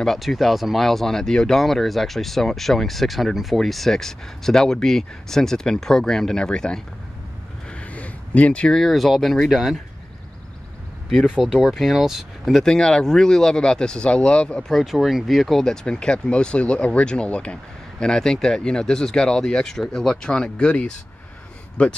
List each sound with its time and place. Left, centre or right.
0.0 s speech: centre
7.7 s a sound: left
8.7 s speech: centre
11.1 s speech: centre
12.6 s speech: centre
14.7 s speech: centre